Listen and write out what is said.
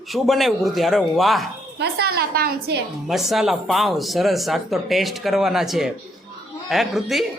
શું બનાવ્યું કૃતિ? અરે વાહ! મસાલા પાઉં છે. મસાલા પાઉં, સરસ. આજ તો ટેસ્ટ કરવાના છે, હે કૃતિ?